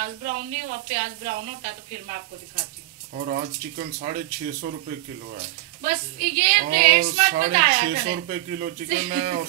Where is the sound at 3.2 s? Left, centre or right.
Centre.